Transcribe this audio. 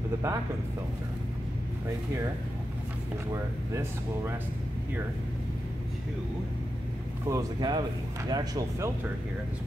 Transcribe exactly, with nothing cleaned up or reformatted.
For the back of the filter, right here is where this will rest here to close the cavity. The actual filter here is